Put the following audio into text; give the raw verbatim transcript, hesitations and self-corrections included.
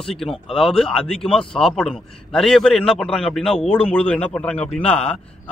யோசிக்கணும், அதாவது அதிகமாக சாப்பிடணும். நிறைய பேர் என்ன பண்ணுறாங்க அப்படின்னா, ஓடும் பொழுது என்ன பண்ணுறாங்க அப்படின்னா,